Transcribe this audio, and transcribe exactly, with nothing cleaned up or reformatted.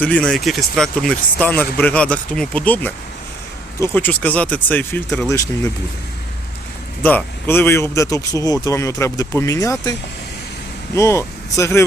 Селі на якихось тракторних станах, бригадах, тому подобне, то хочу сказати, цей фільтр лишнім не буде. Да, коли ви його будете обслуговувати, вам його треба буде поміняти. Ну, це гривень.